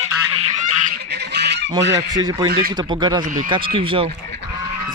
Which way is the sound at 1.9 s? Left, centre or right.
Centre.